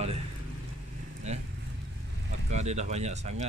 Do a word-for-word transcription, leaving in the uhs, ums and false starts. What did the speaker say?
Dia. Eh? Akar dia dah banyak sangat.